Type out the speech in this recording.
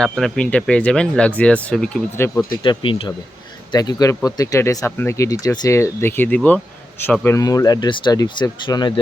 আপনারা প্রিন্টটা পেয়ে যাবেন, লাক্সারিয়াস ফেব্রিকের ভিতরে প্রত্যেকটা প্রিন্ট হবে। তো একই করে প্রত্যেকটা ড্রেস আপনাদেরকে ডিটেলসে দেখিয়ে দিব। শপের মূল অ্যাড্রেসটা ডিসক্রিপশনে।